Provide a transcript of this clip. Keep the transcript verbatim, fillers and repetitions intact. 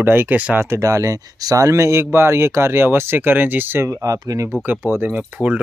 गुड़ाई के साथ डालें। साल में एक बार ये कार्य अवश्य करें, जिससे आपके नींबू के पौधे में फूल।